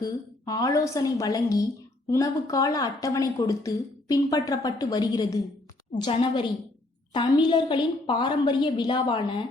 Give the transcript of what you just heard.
ஆலோசனை வழங்கி உணவு கால அட்டவணை கொடுத்து பின்பற்றப்பட்டு வருகிறது. ஜனவரி தமிழர்களின் பாரம்பரிய விழாவான.